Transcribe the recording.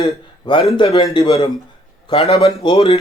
வருந்த வேண்டி வரும். கணவன் ஓர்.